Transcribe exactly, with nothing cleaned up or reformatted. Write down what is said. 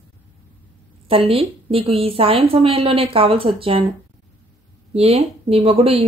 తల్లి, నీకు ఈ సాయం సమయంలోనే కావాల్సి వచ్చాను. ఏ, నీ మొగుడు?